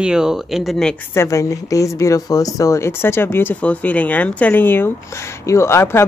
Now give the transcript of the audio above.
In the next 7 days, beautiful soul. It's such a beautiful feeling. I'm telling you, you are probably